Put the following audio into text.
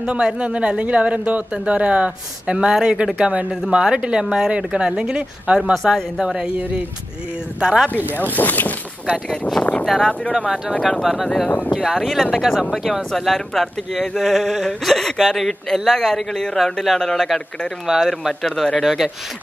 എന്തോ മരുന്ന് തന്നിട്ട്, അല്ലെങ്കിൽ അവരെന്തോ എന്താ പറയുക MRI ഒക്കെ എടുക്കാൻ വേണ്ടത്, ഇത് മാറിയിട്ടില്ല MRI എടുക്കണം, അല്ലെങ്കിൽ ആ ഒരു മസാജ് എന്താ പറയുക ഈ ഒരു തെറാപ്പി ഇല്ലേ, കാറ്റ് കാര്യം, ഈ തെറാപ്പിയിലൂടെ മാറ്റം എന്നൊക്കെയാണ് പറഞ്ഞത്. എനിക്ക് അറിയില്ല എന്തൊക്കെ സംഭവിക്കാൻ. സോ എല്ലാവരും പ്രാർത്ഥിക്കുക ഇത്, കാരണം ഈ എല്ലാ കാര്യങ്ങളും ഈ റൗണ്ടിലാണല്ലോ അവിടെ കിടക്കണ ഒരു മാതിരി മറ്റടുത്ത് പരിപാടി. ഓക്കെ.